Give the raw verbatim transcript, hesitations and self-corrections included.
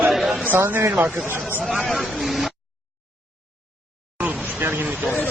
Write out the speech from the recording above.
Sen de benim arkadaşımsın. Olmuş, gerginlik olmuş.